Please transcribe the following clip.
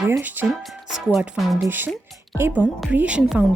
আসছেন squad foundation এবং creation.